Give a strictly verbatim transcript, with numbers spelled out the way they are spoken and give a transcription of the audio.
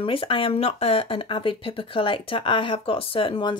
I am not a, an avid Pippa collector. I have got certain ones.